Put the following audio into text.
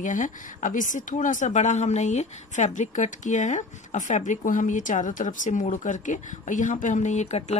है। अब इससे थोड़ा सा बड़ा हमने ये फैब्रिक कट किया है। अब फैब्रिक को हम ये चारों तरफ से मोड़ करके और यहाँ पे हमने ये कट।